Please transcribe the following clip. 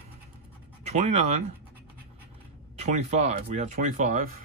29, 25. We have 25.